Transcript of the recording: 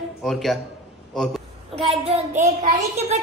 और क्या? और घर।